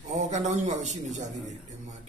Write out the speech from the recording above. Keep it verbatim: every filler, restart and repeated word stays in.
ဩကန်တောင်းကြီးမှာပဲရှိနေကြသေးတယ်ဒီမှာ။